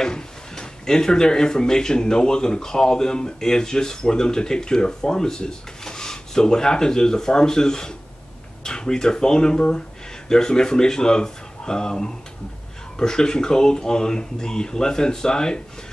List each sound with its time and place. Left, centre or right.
0.0 s speech: centre